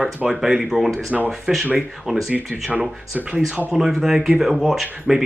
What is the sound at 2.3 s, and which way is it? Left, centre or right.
Speech, right.